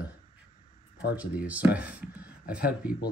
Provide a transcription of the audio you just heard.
Parts of these. So I've had people